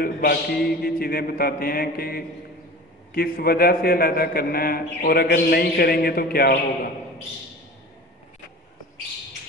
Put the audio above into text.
बाकी की चीज़ें बताते हैं कि किस वजह से अलहदा करना है और अगर नहीं करेंगे तो क्या होगा।